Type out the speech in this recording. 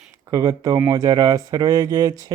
그것도 모자라 서로에게.